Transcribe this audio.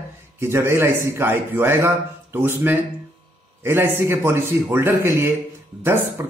कि जब LIC का IPO आएगा तो उसमें LIC के पॉलिसी होल्डर के लिए 10%